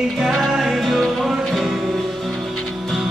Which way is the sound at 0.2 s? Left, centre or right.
Centre.